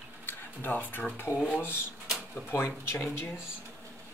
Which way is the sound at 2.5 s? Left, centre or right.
Left.